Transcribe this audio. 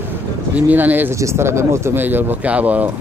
In milanese ci starebbe molto meglio il vocabolo.